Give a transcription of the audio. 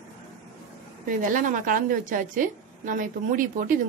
இப்போ இதெல்லாம் நம்ம கலந்து வச்சாச்சு. நம்ம இப்போ மூடி போட்டு இது